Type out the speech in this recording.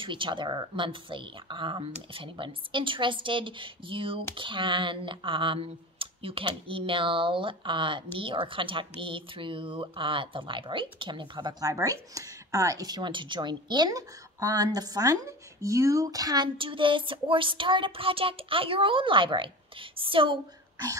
To each other monthly. If anyone's interested, you can email me or contact me through the library, Camden Public Library. If you want to join in on the fun, you can do this or start a project at your own library. So I